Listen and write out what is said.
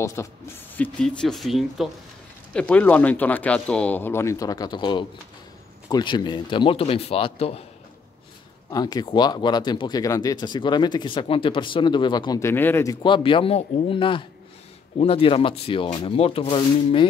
Fittizio, finto, e poi lo hanno intonacato col cemento. È molto ben fatto. Anche qua, guardate un po' che grandezza, sicuramente chissà quante persone doveva contenere. Di qua abbiamo una diramazione, molto probabilmente.